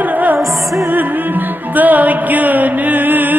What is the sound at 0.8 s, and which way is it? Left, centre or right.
Music, right.